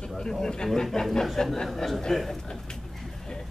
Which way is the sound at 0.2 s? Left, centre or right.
Centre.